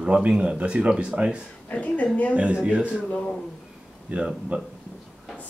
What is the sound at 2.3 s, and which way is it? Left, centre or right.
Speech, right.